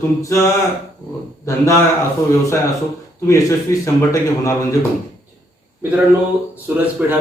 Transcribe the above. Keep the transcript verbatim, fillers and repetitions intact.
तुमचा धंदा असो, व्यवसाय असो, तुम्ही यशस्वी शंभर टक्के होणार म्हणजे होणार. मित्रांनो, सूरज पेढा.